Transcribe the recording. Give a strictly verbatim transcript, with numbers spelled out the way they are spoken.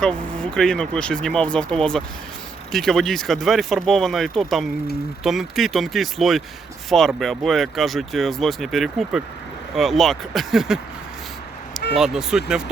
В Україну, коли ще знімав з автовоза. Тільки водійська двері фарбована, і то там тонкий-тонкий слой фарби, або, як кажуть, злосні перекупи, е, лак. Ладно, суть не в